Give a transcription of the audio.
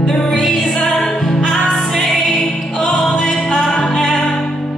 The reason I sing all that I am.